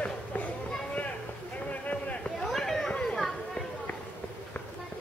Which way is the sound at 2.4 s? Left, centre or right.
Centre.